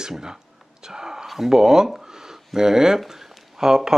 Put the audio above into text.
있습니다. 자, 한번 네,